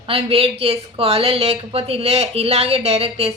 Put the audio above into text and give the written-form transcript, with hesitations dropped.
మనం వేడి చేసుకోవాలి, లేకపోతే ఇలాగే డైరెక్ట్.